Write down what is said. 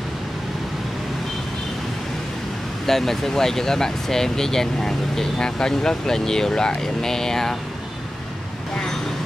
Đây mình sẽ quay cho các bạn xem cái gian hàng của chị ha, có rất là nhiều loại me. Dạ.